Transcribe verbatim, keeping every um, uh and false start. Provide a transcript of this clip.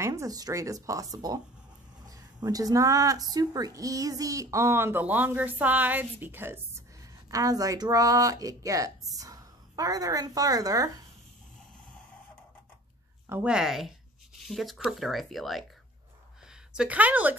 As straight as possible, which is not super easy on the longer sides because as I draw, it gets farther and farther away. It gets crookeder, I feel like. So it kind of looks